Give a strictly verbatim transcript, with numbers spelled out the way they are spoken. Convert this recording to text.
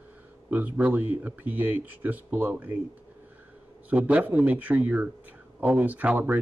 was really a pH just below eight. So definitely make sure you're always calibrating.